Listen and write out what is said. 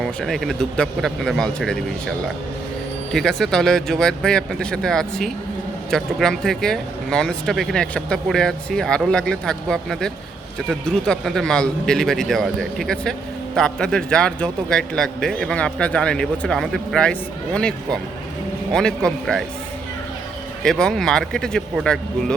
সমস্যা নেই, এখানে দুপদাপ করে আপনাদের মাল ছেড়ে দেবো ইনশাল্লাহ। ঠিক আছে, তাহলে জোবায়েদ ভাই আপনাদের সাথে আছি চট্টগ্রাম থেকে, নন স্টপ এখানে এক সপ্তাহ পড়ে আছি, আরও লাগলে থাকবো আপনাদের, যাতে দ্রুত আপনাদের মাল ডেলিভারি দেওয়া যায়। ঠিক আছে, তো আপনাদের যার যত গাইড লাগবে, এবং আপনারা জানেন এবছর আমাদের প্রাইস অনেক কম, অনেক কম প্রাইস, এবং মার্কেটে যে প্রোডাক্টগুলো।